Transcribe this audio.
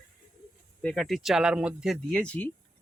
পেকাটির চালার মধ্যে দিয়েছি।